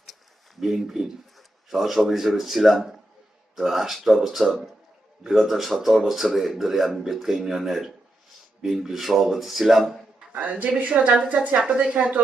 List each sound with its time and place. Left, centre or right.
0.6 s a man's voice: centre
10.3 s a woman's voice: right